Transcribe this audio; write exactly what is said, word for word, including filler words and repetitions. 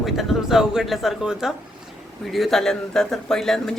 त्यांना थोडंसं अवघडल्यासारखं होतं व्हिडिओत आल्यानंतर. तर पहिल्या म्हणजे.